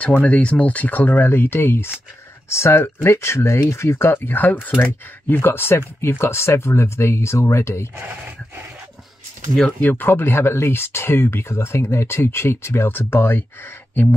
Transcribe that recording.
to one of these multicolour LEDs. So literally, if you've got, hopefully you've got several of these already. You'll probably have at least two, because I think they're too cheap to be able to buy in.